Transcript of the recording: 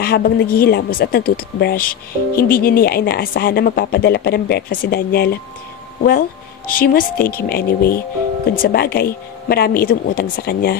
Habang naghihilamos at nagtu-toothbrush. Hindi niya inaasahan na magpapadala pa ng breakfast si Daniel. Well, she must thank him anyway. Kung sa bagay, marami itong utang sa kanya.